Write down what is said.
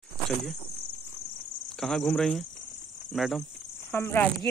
चलिए, कहाँ घूम रही हैं मैडम? हम राजगीर।